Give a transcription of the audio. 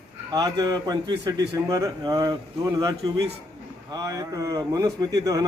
आज 25 डिसेंबर 2024 हा एक मनुस्मृती दहन.